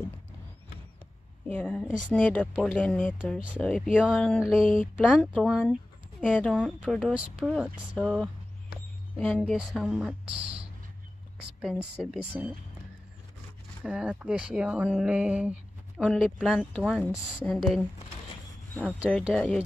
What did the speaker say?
Yeah, it's need a pollinator. So if you only plant one, it don't produce fruit. So, and guess how much expensive, isn't it? At least you only plant once, and then after that you